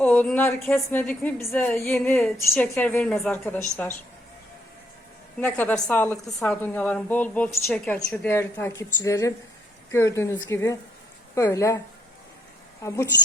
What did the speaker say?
Onları kesmedik mi bize yeni çiçekler vermez arkadaşlar. Ne kadar sağlıklı sardunyaların bol bol çiçek açıyor değerli takipçilerim. Gördüğünüz gibi böyle. Bu